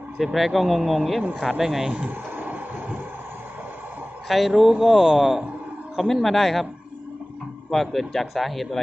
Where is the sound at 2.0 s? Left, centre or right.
Right.